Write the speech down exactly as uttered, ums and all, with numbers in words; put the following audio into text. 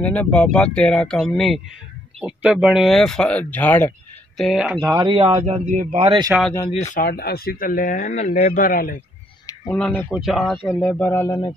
ने बाबा तेरा कम नहीं, उत्ते बने होए झड़ ते अंधारी आ जाती है, बारिश आ जाती है। साड असी तो ले आए ना लेबर वाले, उन्होंने कुछ आके लेबर वाले ने।